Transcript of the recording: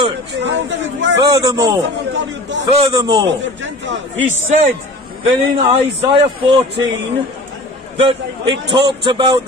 Furthermore, he said that in Isaiah 14 that it talked about